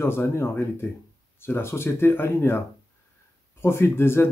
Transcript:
Années en réalité. C'est la société Alinéa. Profite des aides.